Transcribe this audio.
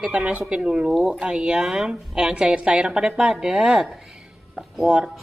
Kita masukin dulu ayam, yang cair-cair, yang padat-padat.